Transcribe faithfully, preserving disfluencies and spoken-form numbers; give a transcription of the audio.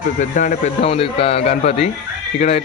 పెద్ద అంటే పెద్ద ఉంది గ- గణపతి ఇక్కడ.